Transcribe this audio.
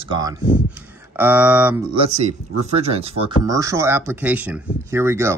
Gone. Let's see, refrigerants for commercial application. Here we go.